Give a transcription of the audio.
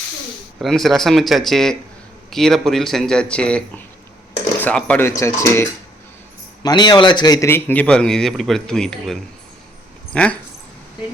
Friends, ரசம் வச்சாச்சு, கீரை பொரியல் செஞ்சாச்சு, சாப்பாடு வச்சாச்சு. மணி எவ்வளோச்சு காயத்ரி? இங்கே பாருங்க, இது எப்படி படுத்து தூங்கிட்டு பாருங்க. ஆ.